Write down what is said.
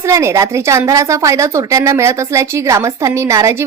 असल्याने रात्रीच्या अंधाराचा फायदा चोरट्यांना मिळत असल्याची ग्रामस्थांनी नाराजी.